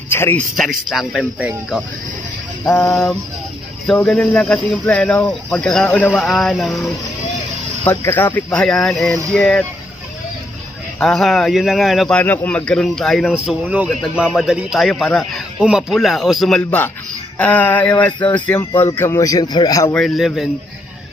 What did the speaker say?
Charis, charis lang, pempeng ko. So, ganun lang kasi yung plano, pagkakaunawaan ng pagkakapitbahayan, and yet, aha, yun na nga, no, paano kung magkaroon tayo ng sunog at nagmamadali tayo para umapula o sumalba? It was so simple commotion for our living.